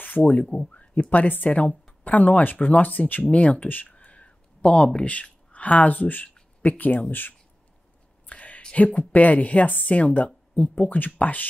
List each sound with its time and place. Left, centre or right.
0.2 s speech: left
0.7 s a sound: left
1.1 s speech: left
3.6 s speech: left
3.9 s a sound: left
5.5 s speech: left
8.3 s whispering: left
8.7 s speech: left